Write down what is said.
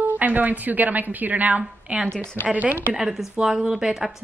I'm going to get on my computer now and do some editing. I'm gonna edit this vlog a little bit up to